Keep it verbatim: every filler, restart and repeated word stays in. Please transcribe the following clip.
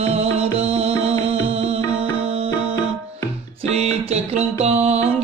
ஸ்ரீ சக்கரம் தாங்கி.